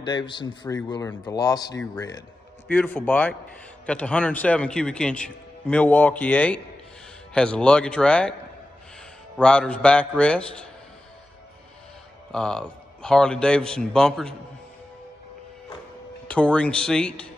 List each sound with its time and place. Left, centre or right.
0.0 s a man's voice: centre
9.4 s speech: centre
12.3 s speech: centre
16.3 s speech: centre